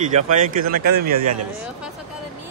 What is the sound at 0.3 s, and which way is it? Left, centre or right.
Speech, right.